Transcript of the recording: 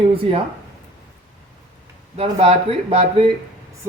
Use ചെയ്യാം. ഇതാണ് battery. Battery.